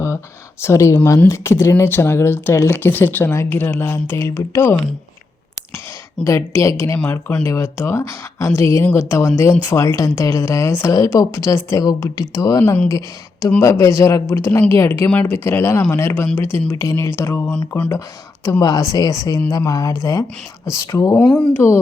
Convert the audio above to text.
ಸಾರಿ, ಮಂದಕ್ಕಿದ್ರೇ ಚೆನ್ನಾಗಿರೋದು, ತೆಳ್ಳಕ್ಕಿದ್ರೆ ಚೆನ್ನಾಗಿರಲ್ಲ ಅಂತ ಹೇಳ್ಬಿಟ್ಟು ಗಟ್ಟಿಯಾಗಿಯೇ ಮಾಡ್ಕೊಂಡು ಇವತ್ತು. ಅಂದರೆ ಏನು ಗೊತ್ತಾ, ಒಂದೇ ಒಂದು ಫಾಲ್ಟ್ ಅಂತ ಹೇಳಿದ್ರೆ ಸ್ವಲ್ಪ ಉಪ್ಪು ಜಾಸ್ತಿ ಆಗೋಗ್ಬಿಟ್ಟಿತ್ತು. ನನಗೆ ತುಂಬ ಬೇಜಾರಾಗ್ಬಿಡ್ತು. ನನಗೆ ಅಡುಗೆ ಮಾಡ್ಬೇಕಾರೆಲ್ಲ ನಮ್ಮ ಮನೆಯವ್ರು ಬಂದ್ಬಿಟ್ಟು ತಿಂದ್ಬಿಟ್ಟು ಏನು ಹೇಳ್ತಾರೋ ಅಂದ್ಕೊಂಡು ತುಂಬ ಆಸೆ ಆಸೆಯಿಂದ ಮಾಡಿದೆ. ಅಷ್ಟೊಂದು.